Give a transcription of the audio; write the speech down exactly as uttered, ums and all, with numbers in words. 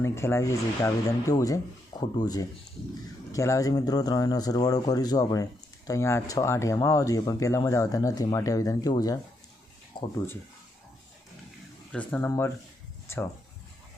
ખ્યાલ આવી જશે કે આ વિધાન કેવું છે? ખોટું છે. ખ્યાલ આવે છે મિત્રો? ત્રણેયનો સરવાળો કરીશું આપણે તો અહીંયા છ આઠ એમાં આવવા જોઈએ, પણ પહેલાંમાં જ આવતા નથી, માટે આ વિધાન કેવું છે? ખોટું છે. પ્રશ્ન નંબર છ.